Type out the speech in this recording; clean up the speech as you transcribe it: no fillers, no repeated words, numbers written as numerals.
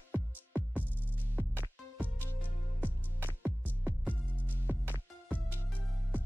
(no speech)